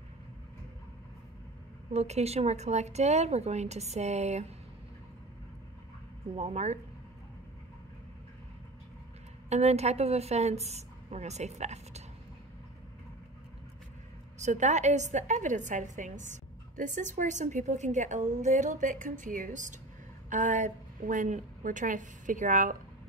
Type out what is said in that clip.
Location where collected, we're going to say Walmart. And then type of offense, we're going to say theft. So that is the evidence side of things. This is where some people can get a little bit confused when we're trying to figure out